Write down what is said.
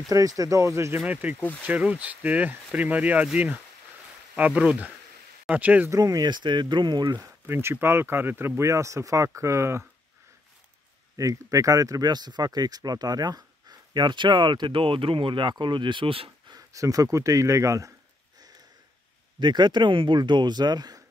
320 de metri cub ceruți de primăria din Abrud. Acest drum este drumul principal care trebuia să facă, pe care trebuia să facă exploatarea, iar celelalte două drumuri de acolo de sus sunt făcute ilegal. De către un buldozer.